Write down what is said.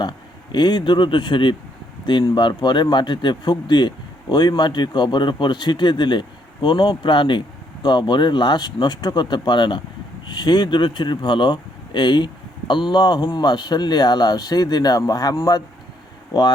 এই দুরূদ শরীফ তিনবার পরে মাটিতে ফুঁক দিয়ে ওই মাটি কবরের উপর ছিটিয়ে দিলে কোনো প্রাণী কবরের লাশ নষ্ট করতে পারে না। সেই দুরূদ শরীফ হলো এই: আল্লাহুম্মা সাল্লি আলা সাইয়্যিদিনা মুহাম্মদ ওয়া।